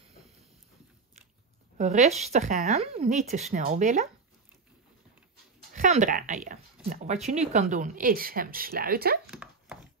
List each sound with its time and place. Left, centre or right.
1.8 s speech: right
5.7 s speech: right
9.3 s a sound: centre